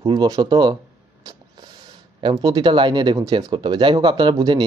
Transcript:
ভুলবশত এখন প্রতিটা লাইনে দেখুন চেঞ্জ করতে হবে। যাই হোক, আপনারা বুঝে নিন।